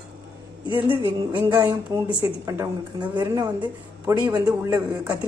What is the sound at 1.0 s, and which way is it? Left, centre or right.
A man's voice, centre.